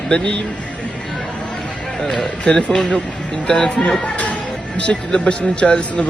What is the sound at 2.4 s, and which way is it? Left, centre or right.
Speech, left.